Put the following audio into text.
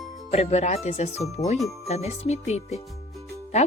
прибирати за собою та не смітити.